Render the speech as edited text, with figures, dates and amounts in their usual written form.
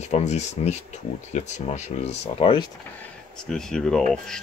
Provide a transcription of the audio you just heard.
Wann sie es nicht tut. Jetzt zum Beispiel ist es erreicht. Jetzt gehe ich hier wieder auf.